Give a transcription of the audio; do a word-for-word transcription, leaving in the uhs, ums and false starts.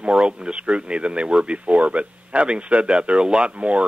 More open to scrutiny than they were before. But having said that, there are a lot more